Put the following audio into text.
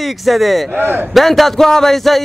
Hiigsadee beentaad ku habaysa.